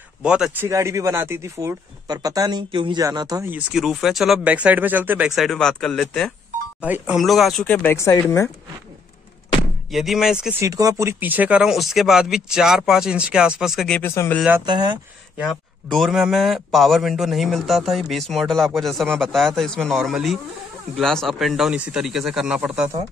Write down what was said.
बहुत अच्छी गाड़ी भी बनाती थी फोर्ड, पर पता नहीं क्यों ही जाना था। ये इसकी रूफ है। चलो अब बैक साइड में चलते हैं, बैक साइड में बात कर लेते हैं। भाई हम लोग आ चुके हैं बैक साइड में। यदि मैं इसकी सीट को मैं पूरी पीछे कर रहा हूँ उसके बाद भी 4-5 इंच के आसपास का गैप इसमें मिल जाता है। यहाँ डोर में हमें पावर विंडो नहीं मिलता था। ये बेस मॉडल आपको जैसा मैं बताया था, इसमें normally glass up and down इसी तरीके से करना पड़ता था।